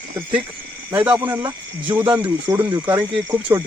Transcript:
तर ठीक, नाही तर आपण यांना जीवदान देऊ, सोडून देऊ, कारण की खूप छोटे.